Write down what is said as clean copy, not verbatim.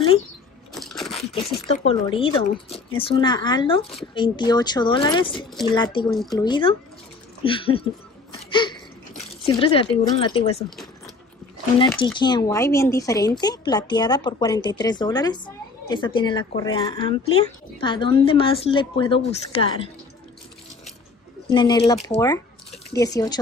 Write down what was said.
¿Y qué es esto colorido? Es una Aldo, $28 y látigo incluido. Siempre se me figura un látigo eso. Una DKNY bien diferente, plateada por $43. Esta tiene la correa amplia. ¿Para dónde más le puedo buscar? Nene Lepore, 18.